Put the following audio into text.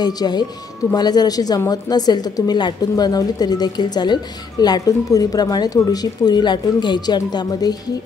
घ्यायची आहे. तुम्हाला जर अशी जमत नसेल तर तुम्ही लाटून बनवली तरी देखील चालेल. लाटून पुरीप्रमाणे थोडीशी पुरी लाटून घ्यायची आणि त्यामध्ये ही.